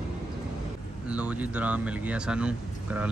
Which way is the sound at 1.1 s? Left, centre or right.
Centre.